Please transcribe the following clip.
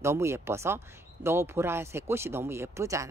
너무 예뻐서. 너 보라색 꽃이 너무 예쁘잖아.